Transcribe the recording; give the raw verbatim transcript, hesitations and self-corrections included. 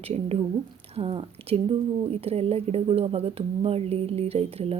ಚೆಂಡು ಹೂವು. ಚೆಂಡು ಹೂವು ಈ ಥರ ಎಲ್ಲ ಗಿಡಗಳು ಅವಾಗ ತುಂಬ ಹಳ್ಳೀಲಿ ರೈತರೆಲ್ಲ.